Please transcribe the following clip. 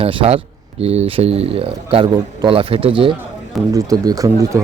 সার সেই কার্গোর তলা ফেটে যেয়ে খণ্ডিত বিখণ্ডিত।